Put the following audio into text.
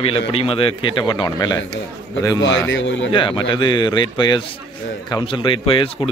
எப்படியும் அதை கேட்ட பண்ணணும் மேலே. அது மற்றது rate payers, council rate payers.